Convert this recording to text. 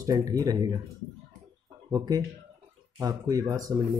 ही रहेगा। ओके, आपको ये बात समझ में।